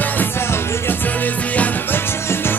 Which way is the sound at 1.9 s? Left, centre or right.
Left.